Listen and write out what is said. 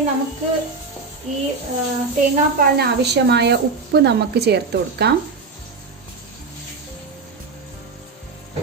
നമുക്ക് ഈ തേങ്ങാപ്പാലിന് ആവശ്യമായ ഉപ്പ് നമുക്ക് ചേർത്ത് കൊടുക്കാം.